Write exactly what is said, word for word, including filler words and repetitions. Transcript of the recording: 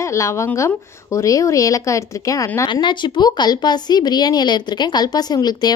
லவங்கம், ஒரே ஒரு ஏலக்காய் எடுத்திருக்கேன். அண்ணா அன்னாச்சி பூ, கல்பாசி, பிரியாணி இலை எடுத்திருக்கேன். கல்பாசி உங்களுக்கு தேவை.